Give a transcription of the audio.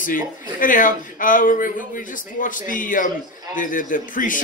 Anyhow, we just watched the pre-show.